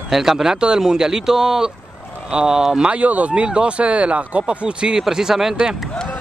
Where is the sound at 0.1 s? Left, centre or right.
Centre.